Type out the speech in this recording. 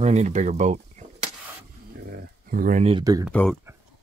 We're gonna need a bigger boat. Yeah. We're gonna need a bigger boat.